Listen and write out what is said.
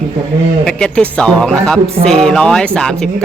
แพ็กเกจที่ 2 นะครับ 439